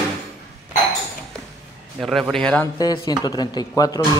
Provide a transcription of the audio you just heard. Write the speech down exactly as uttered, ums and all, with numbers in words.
El refrigerante ciento treinta y cuatro.